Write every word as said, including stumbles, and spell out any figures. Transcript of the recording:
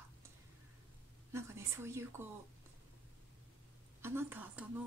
なんかね、そういうこうあなたとの。